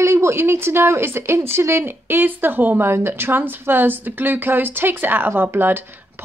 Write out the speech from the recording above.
Really, what you need to know is that insulin is the hormone that transfers the glucose, takes it out of our blood,